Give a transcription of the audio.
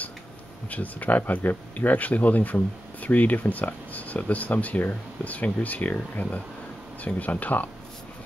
which is the tripod grip, you're actually holding from three different sides. So this thumb's here, this finger's here, and this finger's on top.